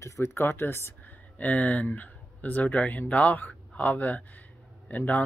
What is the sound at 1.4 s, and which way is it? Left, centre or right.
Speech, left.